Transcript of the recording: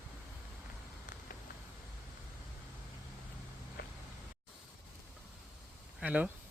Hello.